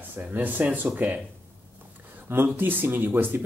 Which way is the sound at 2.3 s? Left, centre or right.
Right.